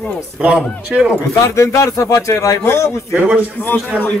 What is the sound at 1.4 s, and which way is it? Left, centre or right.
Speech, left.